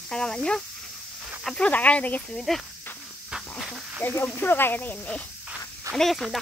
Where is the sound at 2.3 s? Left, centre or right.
Centre.